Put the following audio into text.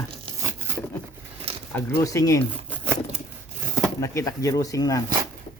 Agrusingin. Nakitak di rusing nan.